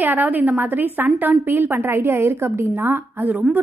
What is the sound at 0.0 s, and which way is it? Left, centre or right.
A woman's voice, right.